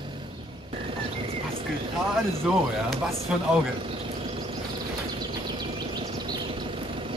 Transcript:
Das passt gerade so, ja. Was für ein Auge.